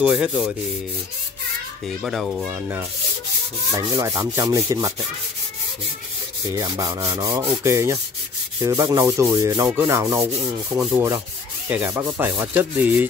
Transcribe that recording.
Xuôi hết rồi thì bắt đầu là đánh cái loại 800 lên trên mặt đấy, thì đảm bảo là nó ok nhá. Chứ bác lau chùi lau cỡ nào lau cũng không ăn thua đâu, kể cả bác có tẩy hóa chất gì.